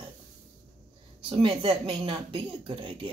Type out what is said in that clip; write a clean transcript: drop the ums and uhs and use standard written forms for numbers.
So that may not be a good idea.